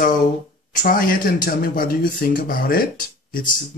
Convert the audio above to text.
So try it and tell me what do you think about it. It's